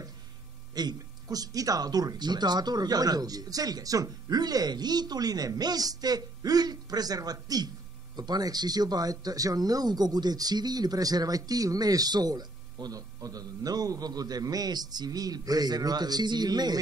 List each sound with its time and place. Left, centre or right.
0.7 s speech: right